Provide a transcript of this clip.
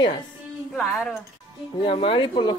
Claro. Doña Mari, por lo